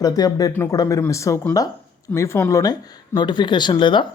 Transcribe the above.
ప్రతి అప్డేట్ను కూడా మీరు మిస్ అవ్వకుండా మీ ఫోన్లోనే నోటిఫికేషన్ లేదా.